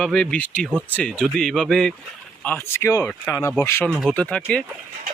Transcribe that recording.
বৃষ্টি হচ্ছে, যদি এভাবে আজকেও টানা বর্ষণ হতে থাকে।